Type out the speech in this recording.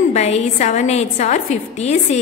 By 7 8s are 56.